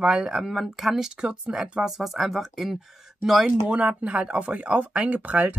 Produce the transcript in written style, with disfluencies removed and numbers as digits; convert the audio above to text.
Weil man kann nicht kürzen etwas, was einfach in 9 Monaten halt auf euch eingeprallt.